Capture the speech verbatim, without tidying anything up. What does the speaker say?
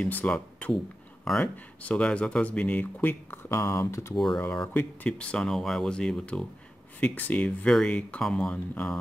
Slot two. All right, so guys, that has been a quick um, tutorial or quick tips on how I was able to fix a very common um,